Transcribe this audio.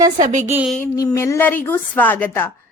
ಸಭೆಗೆ ನಿಮ್ಮೆಲ್ಲರಿಗೂ ಸ್ವಾಗತ.